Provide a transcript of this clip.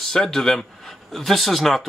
Said to them, "This is not the